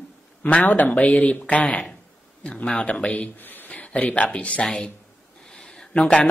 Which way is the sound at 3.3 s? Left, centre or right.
Left.